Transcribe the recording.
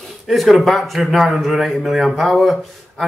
It's got a battery of 980 milliamp hour, and